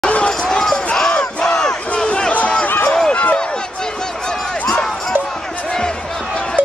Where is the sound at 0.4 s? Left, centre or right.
Centre.